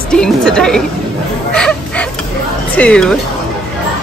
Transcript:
Today. 2.